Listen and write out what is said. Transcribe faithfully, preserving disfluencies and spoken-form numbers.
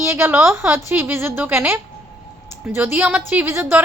নিয়ে গেল থ্রি পিসের দোকানে। যদিও আমার থ্রি পিসের দরকার।